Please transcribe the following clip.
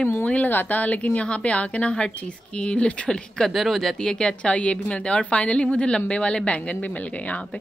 मुंह नहीं लगाता, लेकिन यहाँ पे आके ना हर चीज़ की लिटरली कदर हो जाती है कि अच्छा ये भी मिलता है। और फाइनली मुझे लंबे वाले बैंगन भी मिल गए यहाँ पे।